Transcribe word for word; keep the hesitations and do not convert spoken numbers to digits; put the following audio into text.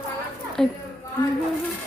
Ay.